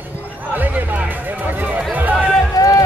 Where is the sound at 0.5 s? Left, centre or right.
Right.